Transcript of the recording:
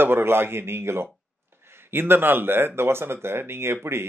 கிறிஸ்தவர்களாகிய நீங்களும் இந்த நாள்ல இந்த வசனத்தை நீங்க எப்படி